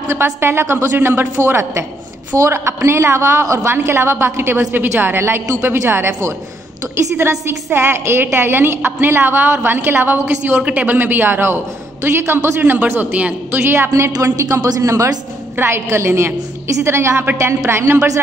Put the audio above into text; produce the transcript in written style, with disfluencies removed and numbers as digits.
आपके पास पहला composite number 4 आता है, 4 अपने अलावा और 1 के अलावा बाकी टेबल्स पे भी जा रहा है, लाइक 2 पे भी जा रहा है 4। तो इसी तरह 6 है, 8 है, यानी अपने अलावा और 1 के अलावा वो किसी और के टेबल में भी आ रहा हो, तो ये कंपोजिट नंबर्स होते हैं। तो ये आपने 20 composite numbers right कर लेने हैं। इसी तरह यहाँ पर 10 प्राइम नंबर्स।